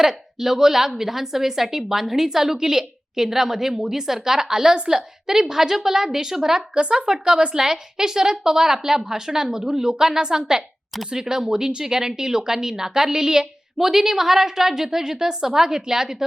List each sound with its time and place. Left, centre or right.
0.0 s a woman's voice: centre
7.1 s a woman's voice: right